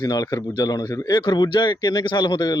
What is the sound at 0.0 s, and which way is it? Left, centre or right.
Speech, left.